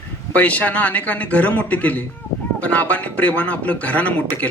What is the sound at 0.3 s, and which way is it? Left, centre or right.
A man's voice, left.